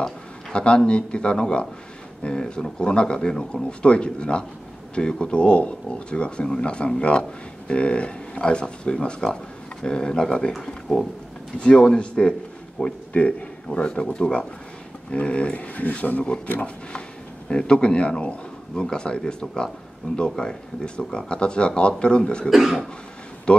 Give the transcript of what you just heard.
盛んに言っていたのが、そのコロナ禍でのこの太い絆ということを中学生の皆さんが、挨拶といいますか、中でこう一様にしてこう言っておられたことが、印象に残っています。特に文化祭ですとか運動会ですとか形は変わってるんですけども、どう